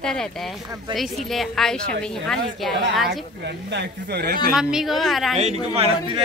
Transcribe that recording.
रहता है, तो इसीलिए आयुष हमें यहाँ लेके आया आज मम्मी को और आंटी को।